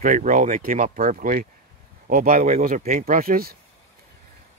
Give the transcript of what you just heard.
Straight row, and they came up perfectly. Oh, by the way, those are paintbrushes.